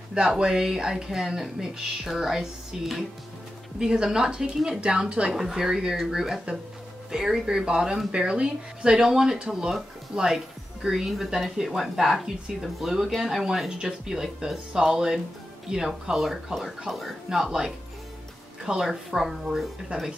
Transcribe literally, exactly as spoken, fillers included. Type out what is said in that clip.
That way I can make sure I see, because I'm not taking it down to like the very, very root at the very, very bottom, barely, because I don't want it to look like green, but then if it went back you'd see the blue again. I want it to just be like the solid, you know, color, color, color, not like color from root, if that makes